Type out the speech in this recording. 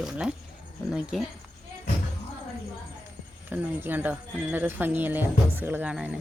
ഉള്ളേ. ഒന്ന് നോക്കിയേ, ഇപ്പം നോക്കി കണ്ടോ, നല്ലൊരു ഭംഗിയല്ലേ റോസുകൾ കാണാൻ.